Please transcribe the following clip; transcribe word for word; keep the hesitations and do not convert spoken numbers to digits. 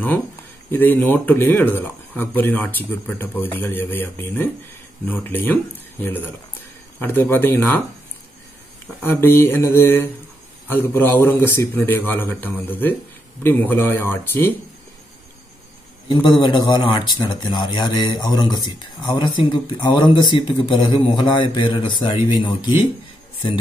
இதை நோட்டுலையும் எழுதலாம். அக்பரின் ஆட்சிக்கு உட்பட்ட பகுதிகள் எவை அப்படின்னு நோட்லையும் எழுதலாம். அடுத்து பார்த்தீங்கன்னா அப்படி என்னது, அதுக்கப்புறம் அவுரங்கசீப்பினுடைய காலகட்டம் வந்தது. இப்படி முகலாய ஆட்சி ஐம்பது வருட காலம் ஆட்சி நடத்தினார். யாரு? அவுரங்கசீப். அவுரங்கசீப் அவுரங்கசீப்புக்கு பிறகு முகலாய பேரரசு அழிவை நோக்கி சென்று.